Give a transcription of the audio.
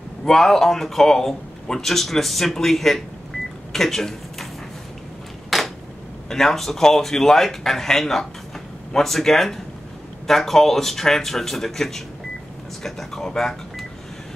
While on the call, we're just going to simply hit kitchen. Announce the call if you like and hang up. Once again, that call is transferred to the kitchen. Let's get that call back.